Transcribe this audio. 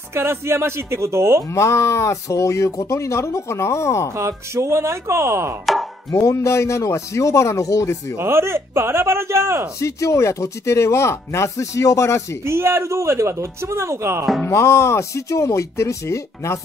烏山市ってこと？まあ、そういうことになるのかな。確証はないか。問題なのは塩原の方ですよ。あれ、バラバラじゃん。市長や土地テレは那須塩原市。 PR 動画ではどっちもなのか。まあ、市長も言ってるし、那須